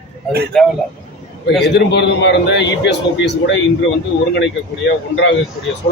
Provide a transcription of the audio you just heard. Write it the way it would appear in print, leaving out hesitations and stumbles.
அது தேவையில்ல. இப்போ எதிர்பார்த்தமாக இருந்த இபிஎஸ் ஓபிஎஸ் கூட இன்று வந்து ஒருங்கிணைக்கக்கூடிய ஒன்றாகக்கூடிய சூழல்.